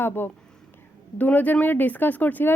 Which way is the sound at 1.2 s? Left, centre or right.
Left.